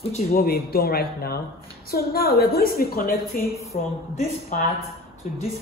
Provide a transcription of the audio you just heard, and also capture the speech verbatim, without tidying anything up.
which is what we've done right now. So now we're going to be connecting from this part to this.